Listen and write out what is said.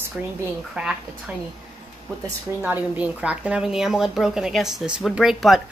Screen being cracked, with the screen not even being cracked and having the AMOLED broken, I guess this would break, but